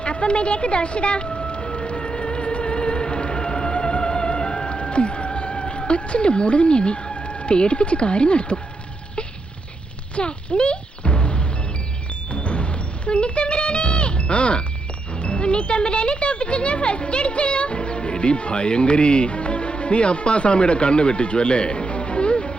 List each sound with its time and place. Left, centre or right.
0.0 s music: left
10.2 s music: left
15.1 s speech: left